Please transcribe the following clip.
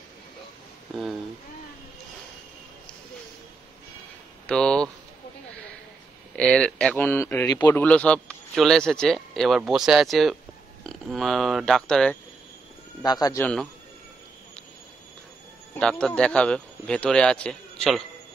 তো এর এখন রিপোর্টগুলো সব চলে এসেছে, এবার বসে আছে ডাক্তারের দেখার জন্য, ডাক্তার দেখাবে, ভেতরে আছে। চলো।